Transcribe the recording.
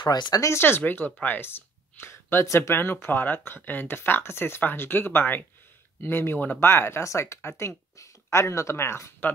Price. I think it's just regular price. But it's a brand new product, and the fact it says 500 gigabyte made me want to buy it. That's like, I think, I don't know the math, but